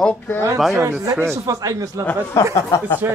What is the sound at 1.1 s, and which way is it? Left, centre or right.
Speech, right.